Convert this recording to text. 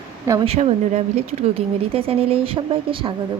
নমস্কার বন্ধুরা, village food cooking Rita চ্যানেলে সবাইকে স্বাগত।